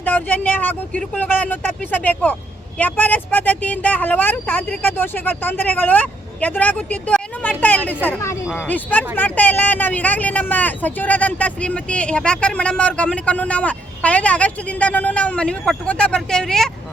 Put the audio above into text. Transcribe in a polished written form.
ದೌರ್ಜನ್ಯ ಹಾಗೂ ಕಿರುಕುಳಗಳನ್ನು ತಪ್ಪಿಸಬೇಕು. FRS ಪದ್ಧತಿಯಿಂದ ಹಲವಾರು ತಾಂತ್ರಿಕ ದೋಷಗಳು, ತೊಂದರೆಗಳು ಎದುರಾಗುತ್ತಿದ್ದು, ಏನು ಮಾಡ್ತಾ ಇಲ್ರಿ ಸರ್, ರಿಸ್ಪಾನ್ಸ್ ಮಾಡ್ತಾ ಇಲ್ಲ. ನಾವು ಈಗಾಗಲೇ ನಮ್ಮ ಸಚಿವರಾದಂತ ಶ್ರೀಮತಿ ಹೆಬ್ಬಾಳ್ಕರ್ ಮೇಡಮ್ ಅವ್ರ ಗಮನಕ್ಕನ್ನು ನಾವು ಕಳೆದ ಆಗಸ್ಟ್ದಿಂದನೂ ನಾವು ಮನವಿ ಕೊಟ್ಕೋತಾ ಬರ್ತೇವ್ರಿ.